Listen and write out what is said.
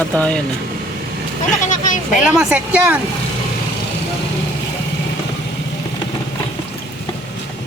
Tayo na. Ano kinakain ba? May laman set yan.